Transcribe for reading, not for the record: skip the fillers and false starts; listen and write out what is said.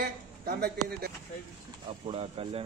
అప్పుడు ఆ కళ్యాణ్.